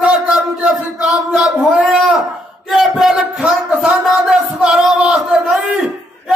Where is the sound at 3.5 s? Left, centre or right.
Centre.